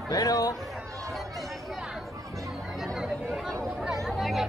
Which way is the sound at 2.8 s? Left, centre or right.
Centre.